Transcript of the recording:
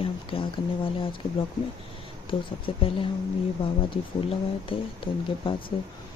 हम क्या करने वाले हैं आज के ब्लॉग में। तो सबसे पहले हम ये बाबा जी फूल लगाए थे, तो इनके पास।